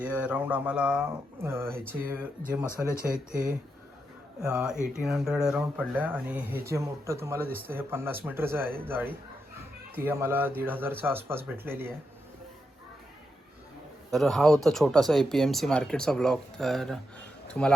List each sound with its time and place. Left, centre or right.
0.0 s speech: centre
3.0 s speech: right
4.4 s speech: centre
14.1 s speech: centre